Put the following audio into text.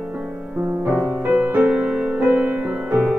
(no speech)